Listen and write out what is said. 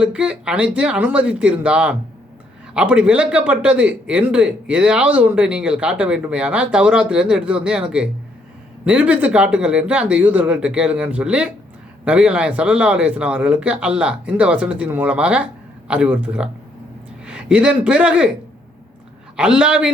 அனைத்தையும் அனுமதித்திருந்தான். அப்படி விலக்கப்பட்டது என்று ஏதாவது ஒன்றை நீங்கள் காட்ட வேண்டுமேயானால் தௌராத்திலிருந்து எடுத்து வந்து எனக்கு நிரூபித்து காட்டுங்கள் என்று அந்த யூதர்கள்ட்ட கேளுங்கன்னு சொல்லி நபிகள் நாயகம் ஸல்லல்லாஹு அலைஹி வஸல்லம் அவர்களுக்கு அல்லாஹ் இந்த வசனத்தின் மூலமாக அறிவுறுத்துகிறான். இதன் பிறகு அல்லாஹ்வின்